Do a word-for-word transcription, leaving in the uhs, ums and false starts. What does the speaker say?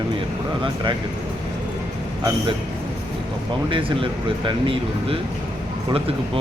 ஏற்படும். அதான் கிராக் ஏற்படும். அந்த ஃபவுண்டேஷனில் இருக்கக்கூடிய தண்ணீர் வந்து குளத்துக்கு போக.